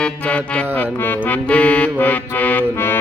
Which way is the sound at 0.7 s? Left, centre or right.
Left.